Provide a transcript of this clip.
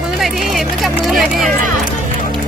มือหน่อยดิมาจับมือหน่อยดิ